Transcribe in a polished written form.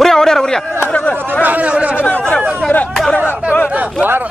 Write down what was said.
Waryaa, waryaa, waryaa. War.